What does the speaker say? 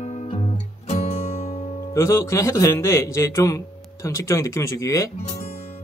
여기서 그냥 해도 되는데 이제 좀 변칙적인 느낌을 주기 위해.